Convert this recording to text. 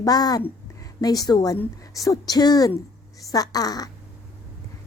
บ้าน ในสวนสดชื่น สะอาด